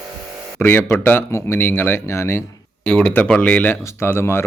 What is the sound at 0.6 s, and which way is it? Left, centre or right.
Speech, left.